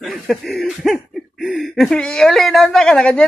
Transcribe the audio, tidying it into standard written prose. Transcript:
Iuli na unta ka naka.